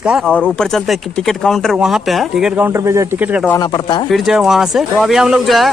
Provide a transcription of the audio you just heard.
का। और ऊपर चलते हैं टिकट काउंटर वहाँ पे है, टिकट काउंटर पे जो टिकट कटवाना पड़ता है, फिर जो है वहाँ से। तो अभी हम लोग जो है।